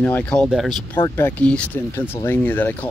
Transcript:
I called that, there's a park back east in Pennsylvania that I call